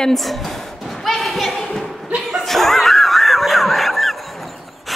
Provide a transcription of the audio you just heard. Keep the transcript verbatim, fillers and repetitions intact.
Wait, we can't.